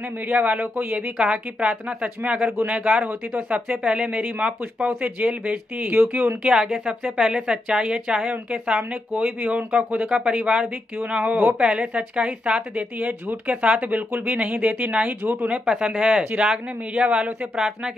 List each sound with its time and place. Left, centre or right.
0.3 s speech: right
1.1 s speech: right
3.8 s speech: right
6.4 s speech: right
10.1 s speech: right
15.6 s speech: centre
17.6 s speech: centre